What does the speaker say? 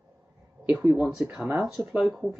If we want to come out of local